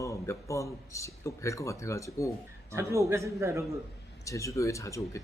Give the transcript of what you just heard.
몇 번씩 또 뵐 것 같아가지고 자주 오겠습니다, 여러분. 제주도에 자주 오겠.